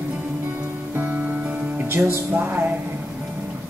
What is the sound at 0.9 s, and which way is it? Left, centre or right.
Music, right.